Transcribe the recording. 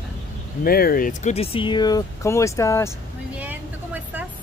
Mary, it's good to see you. ¿Cómo estás? Muy bien, ¿tú cómo estás?